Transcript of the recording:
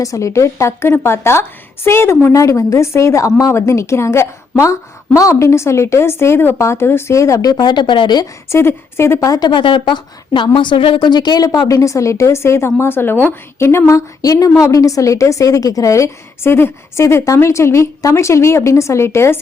சொல்லிட்டு டக்குன்னு பார்த்தா சேது முன்னாடி வந்து சேது அம்மா வந்து நிக்கிறாங்க. மா மா அப்படின்னு சொல்லிட்டு சேதுவை பார்த்தது சேது அப்படியே பதட்டப்படுறாரு. சேது சேது பதட்டப்படாதப்பா, நான் அம்மா சொல்றதை கொஞ்சம் கேளுப்பா அப்படின்னு சொல்லிட்டு சேது அம்மா சொல்லவும், என்னம்மா என்னம்மா அப்படின்னு சொல்லிட்டு சேது கேட்குறாரு. சேது சேது தமிழ்ச்செல்வி தமிழ்ச்செல்வி அப்படின்னு சொல்லிட்டு.